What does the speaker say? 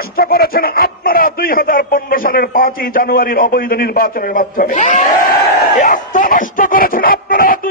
নষ্ট করেছেন আপনারা 2015 সালের 5ই জানুয়ারির অবৈধ নির্বাচনের মাধ্যমে। এই আস্থা নষ্ট করেছেন আপনারা।